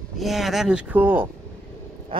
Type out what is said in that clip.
Yeah, that is cool.